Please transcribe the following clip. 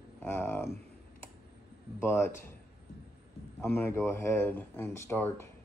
But I'm gonna go ahead and start.